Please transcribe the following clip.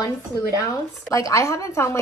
1 fluid ounce. Like, I haven't found my